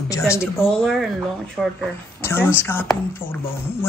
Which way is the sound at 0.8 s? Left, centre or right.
Centre.